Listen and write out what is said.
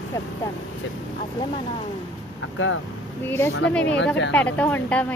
చెప్తాను. చెప్పు. అసలే మన అక్క. వీడియోస్లో మేము ఏదో ఒకటి పెడుతూ ఉంటాము.